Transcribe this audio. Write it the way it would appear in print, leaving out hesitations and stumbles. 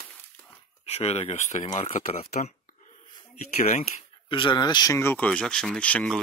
Şöyle göstereyim arka taraftan. İki renk. Üzerine de shingle koyacak. Şimdilik shingle.